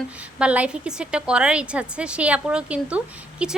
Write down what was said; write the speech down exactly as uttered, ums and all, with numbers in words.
বা লাইফে কিছু একটা করার ইচ্ছা আছে, সেই আপুরও কিন্তু কিছু।